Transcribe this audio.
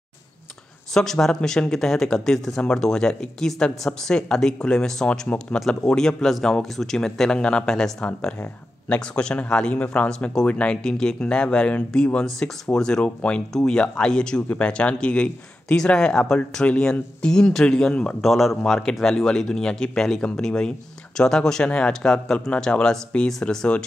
स्वच्छ भारत मिशन के तहत 31 दिसंबर 2021 तक सबसे अधिक खुले में शौच मुक्त मतलब ODF plus गांवों की सूची में तेलंगाना पहले स्थान पर है। नेक्स्ट क्वेश्चन है, हाल ही में फ्रांस में कोविड-19 के एक नए वेरिएंट B.1.640.2 या IHU की पहचान की गई। तीसरा है, Apple 3 trillion dollar market value वाली दुनिया की पहली कंपनी बनी। चौथा क्वेश्चन है आज का, कल्पना चावला स्पेस रिसर्च।